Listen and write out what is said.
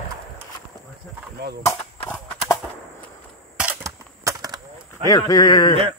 Muzzle. Here.